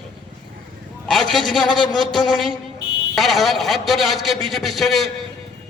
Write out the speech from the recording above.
আজকে যিনি আমাদের মধ্যমণি, তার হাত ধরে আজকে বিজেপি ছেড়ে।